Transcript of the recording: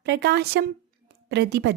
പ്രകാശം.